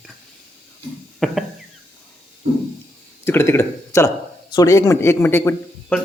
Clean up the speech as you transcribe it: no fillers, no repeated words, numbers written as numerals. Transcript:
तिकडे तिकडे चला, सोड. एक मिनिट, एक मिनिट, एक मिनिट. पळ.